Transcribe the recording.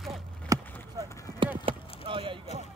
Oh yeah, you got it.